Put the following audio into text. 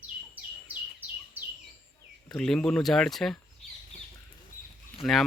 તો લીંબુનું ઝાડ છે અને આમ.